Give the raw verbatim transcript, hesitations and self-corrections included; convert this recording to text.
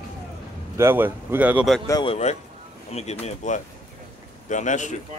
That way. We gotta go back that way, right? I'm gonna get me a black. Down that street.